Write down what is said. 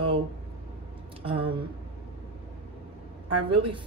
I really